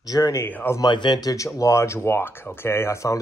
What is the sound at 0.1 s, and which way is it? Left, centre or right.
Speech, left.